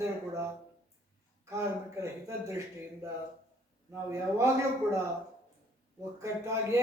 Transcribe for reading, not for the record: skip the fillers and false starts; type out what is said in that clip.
ಕೂಡ ಕಾರ್ಮಿಕರ ಹಿತದೃಷ್ಟಿಯಿಂದ ನಾವು ಯಾವಾಗಲೂ ಕೂಡ ಒಗ್ಗಟ್ಟಾಗಿಯೇ.